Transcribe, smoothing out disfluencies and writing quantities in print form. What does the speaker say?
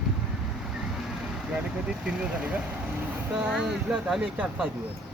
गाडी कधी 3 दिवस झाले का? आता इथला झाले 4-5 दिवस.